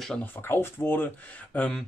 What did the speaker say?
Deutschland noch verkauft wurde.